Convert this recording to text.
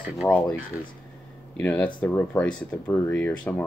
in Raleigh, because, you know, that's the real price at the brewery or somewhere.